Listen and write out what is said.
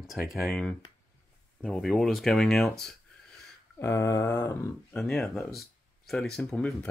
Take aim. All the orders going out. And yeah, that was fairly simple movement.